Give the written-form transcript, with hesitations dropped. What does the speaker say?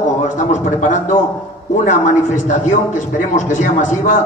O estamos preparando una manifestación que esperemos que sea masiva.